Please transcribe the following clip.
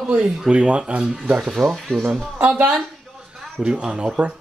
What do you want on Dr. Phil? Do them. All done? What do you on Oprah?